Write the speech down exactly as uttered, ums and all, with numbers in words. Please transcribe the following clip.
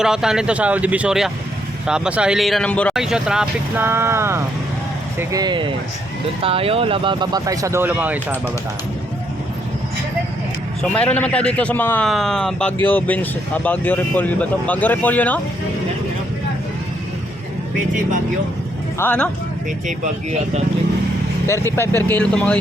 Burautan dito sa Divisoria. Sa basta hilira ng Burautan. So, traffic na. Sige. Doon tayo, laba, baba tayo sa dulo mga guys. Baba tayo. So mayroon naman tayo dito sa mga Baguio beans, ah, Baguio Repolyo ba to? Baguio Repolyo, no? Pechay Bagyo. Ah, ano? Pechay Bagyo yata. thirty-five per kilo to mga guys.